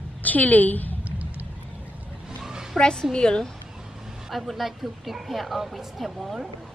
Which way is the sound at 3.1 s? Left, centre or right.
Left.